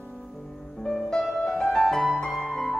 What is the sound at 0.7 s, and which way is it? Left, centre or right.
Music, centre.